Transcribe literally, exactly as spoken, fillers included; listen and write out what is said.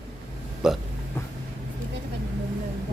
นี่ก็จะเป็นอีกมุมหนึ่ง